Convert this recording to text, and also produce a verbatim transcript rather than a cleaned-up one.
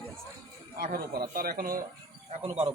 আঠারো পারা, তার এখনো এখনো বারো।